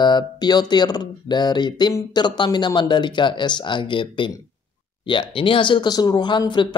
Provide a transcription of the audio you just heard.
Piotr dari tim Pertamina Mandalika SAG Team. Ya, ini hasil keseluruhan free.